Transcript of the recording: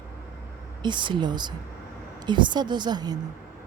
І сльози, і все до загину.